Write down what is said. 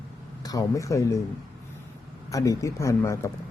เขาไม่เคยลืม อดีตที่ผ่านมากับ